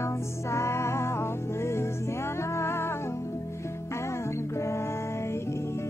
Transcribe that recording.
South Louisiana and gray.